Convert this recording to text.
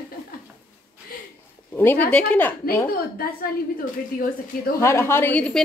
नहीं भी देखे ना। नहीं तो 10 वाली भी तो गड्डी हो सकती है। हर ईद पे।